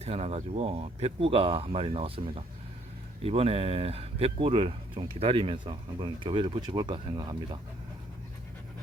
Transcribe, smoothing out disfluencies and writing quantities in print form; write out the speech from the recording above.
태어나가지고 백구가 한 마리 나왔습니다. 이번에 백구를 좀 기다리면서 한번 교배를 붙여볼까 생각합니다.